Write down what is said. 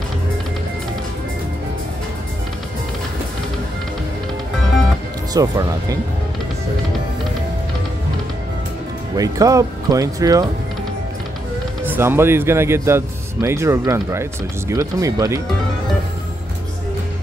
So far nothing. Wake up, Cointrio. Somebody is gonna get that major or grand, right? So just give it to me, buddy.